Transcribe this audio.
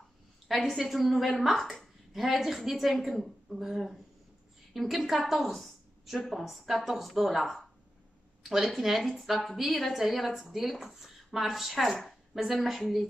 هادي c'est une nouvelle marque. هادي خديتها يمكن 14، je pense 14 دولار، ولكن هادي راه كبيرة حتى هي، راه تديلك ما عرف شحال، مازال ما حليت.